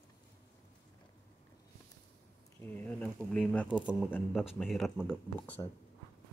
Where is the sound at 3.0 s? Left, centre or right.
Centre.